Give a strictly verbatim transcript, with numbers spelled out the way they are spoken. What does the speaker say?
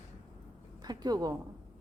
팥 끼우고.